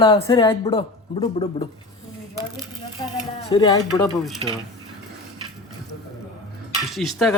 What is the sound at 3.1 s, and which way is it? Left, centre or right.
Speech, centre.